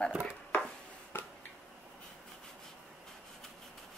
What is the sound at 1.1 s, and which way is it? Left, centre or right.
Finger snapping, left.